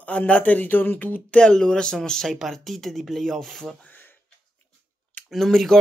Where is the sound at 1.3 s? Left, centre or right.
Centre.